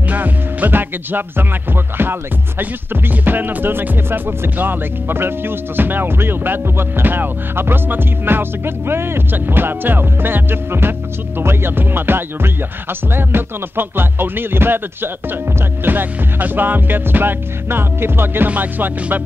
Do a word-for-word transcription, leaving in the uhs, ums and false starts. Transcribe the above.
None, but I get jobs, I'm like a workaholic. I used to be a fan of doner kebab with the garlic. My breath used to smell real bad, but what the hell? I brush my teeth now, so good grief, check what I tell. Mad different methods with the way I do my diarrhea. I slam dunk on a punk like O'Neal, you better check, check, check the neck. As rhyme gets back, now I keep plugging the mic so I can rap.